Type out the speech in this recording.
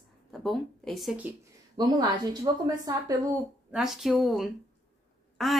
Tá bom? É esse aqui. Vamos lá, gente. Vou começar pelo... Acho que o... Ah,